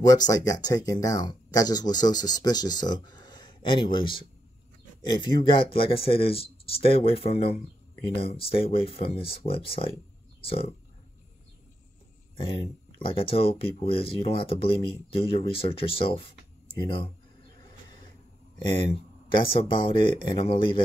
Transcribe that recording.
Website got taken down. That just was so suspicious. So anyways, if you got, like I said, is stay away from them, you know, stay away from this website. So, and like I tell people is, you don't have to believe me, do your research yourself, you know. And that's about it. And I'm gonna leave it.